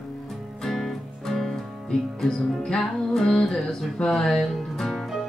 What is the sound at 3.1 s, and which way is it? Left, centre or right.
Speech, centre.